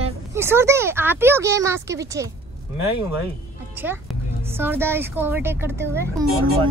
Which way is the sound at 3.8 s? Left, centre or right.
Centre.